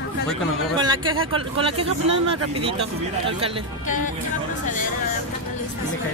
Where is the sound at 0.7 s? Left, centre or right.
Centre.